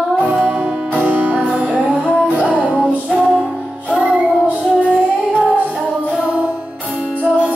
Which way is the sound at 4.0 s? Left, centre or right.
Right.